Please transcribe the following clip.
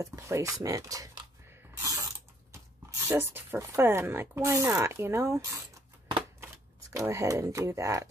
Placement. Just for fun, like why not, you know? Let's go ahead and do that.